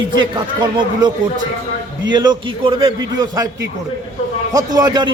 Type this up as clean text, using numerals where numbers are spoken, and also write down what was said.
যে কাজকর্মগুলো করছে, বিএলও কি করবে, বিডিও সাহেব কি করবে, ফতোয়া জারি।